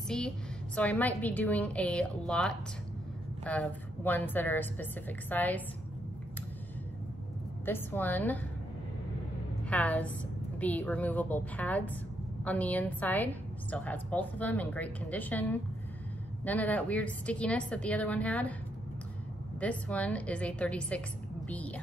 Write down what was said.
So I might be doing a lot of ones that are a specific size. This one has the removable pads on the inside. Still has both of them in great condition. None of that weird stickiness that the other one had. This one is a 36B.